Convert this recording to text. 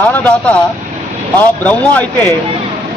ప్రాణదాత ఆ బ్రహ్మ అయితే.